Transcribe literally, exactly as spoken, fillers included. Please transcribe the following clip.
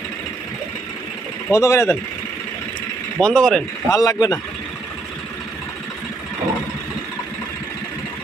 বন্ধ করে দেন, বন্ধ করেন, আর লাগবে না।